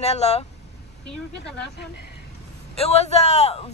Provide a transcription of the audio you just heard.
Vanilla. Can you repeat the last one? It was a.